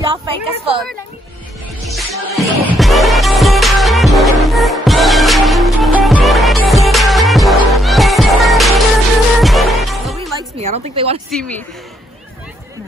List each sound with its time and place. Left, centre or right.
0.0 s a sound: centre
1.9 s music: centre
10.6 s a woman's voice: centre
11.2 s a woman's voice: centre